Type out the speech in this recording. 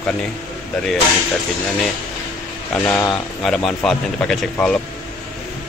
Kan nih dari engine tappingnya nih, karena nggak ada manfaatnya dipakai check valve.